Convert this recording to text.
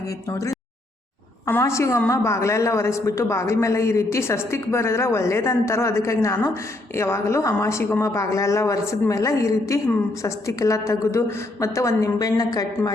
ಆಗೈತೆ ನೋಡ್ರಿ. ಅಮಾವಾಸ್ಯೆಗೊಮ್ಮ ಬಾಗಿಲೆಲ್ಲ ಒರೆಸ್ಬಿಟ್ಟು ಬಾಗಿಲ ಮೇಲೆ ಈ ರೀತಿ ಸ್ವಸ್ತಿಕ್ ಬರೆದ್ರೆ ಒಳ್ಳೇದಂತಾರೋ. ಅದಕ್ಕಾಗಿ ನಾನು ಯಾವಾಗಲೂ ಅಮಾವಾಸ್ಯೆಗೊಮ್ಮ ಬಾಗಿಲೆಲ್ಲ ಒರೆಸಿದ ಮೇಲೆ ಈ ರೀತಿ ಸ್ವಸ್ತಿಕ್ಕೆಲ್ಲ ತೆಗೆದು ಮತ್ತು ಒಂದು ನಿಂಬೆಹಣ್ಣು ಕಟ್ ಮಾಡಿ.